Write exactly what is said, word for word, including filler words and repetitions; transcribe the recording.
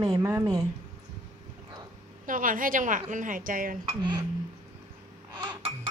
แม่มาแม่ รอก่อนให้จังหวะมันหายใจก่อน อืม